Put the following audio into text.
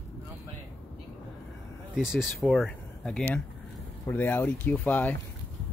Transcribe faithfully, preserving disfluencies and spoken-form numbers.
This is for, again, for the Audi Q five.